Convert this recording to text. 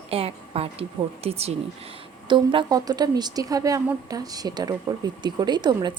এক বাটি ভর্তি চিনি। তোমরা কতটা মিষ্টি খাবে আমরটা সেটার ওপর ভিত্তি করেই তোমরা।